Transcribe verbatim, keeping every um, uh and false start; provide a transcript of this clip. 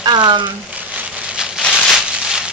Um,